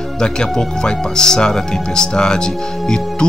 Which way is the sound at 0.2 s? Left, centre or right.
Centre.